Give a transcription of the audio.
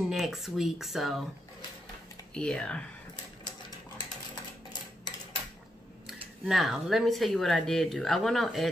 Next week, so yeah. Now, let me tell you what I did do. I went on